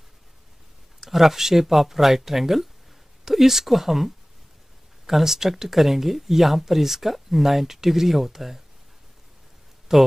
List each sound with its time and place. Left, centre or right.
1.0 s speech: centre
5.1 s speech: centre
9.9 s speech: centre